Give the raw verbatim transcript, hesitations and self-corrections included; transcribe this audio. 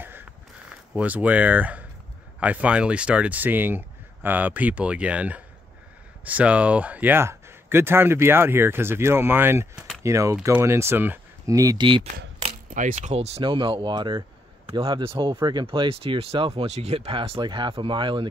Was where I finally started seeing uh, people again. So yeah, good time to be out here, because if you don't mind, you know, going in some knee-deep ice cold snowmelt water, you'll have this whole freaking place to yourself once you get past like half a mile in the